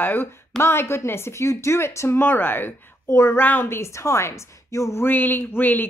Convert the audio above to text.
My goodness, if you do it tomorrow or around these times, you're really, really